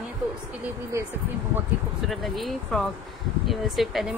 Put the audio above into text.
तो उसके लिए भी ले सकती हैं, बहुत ही खूबसूरत लगी फ्रॉक। ये वैसे पहले।